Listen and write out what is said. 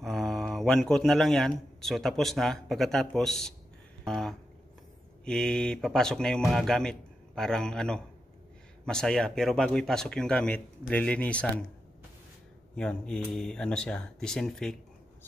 One coat na lang yan. So tapos na. Pagkatapos, ipapasok na yung mga gamit. Parang ano, masaya. Pero bago ipasok yung gamit, lilinisan. Yon, ano siya, disinfect.